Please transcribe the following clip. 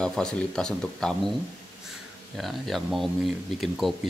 Fasilitas untuk tamu ya, yang mau bikin kopi.